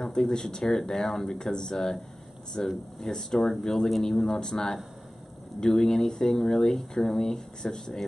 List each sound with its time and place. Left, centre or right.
0.0 s speech: centre